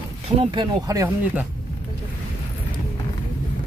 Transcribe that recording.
프놈펜은 화려합니다.